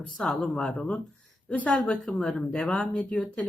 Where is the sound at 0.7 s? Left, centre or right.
Left.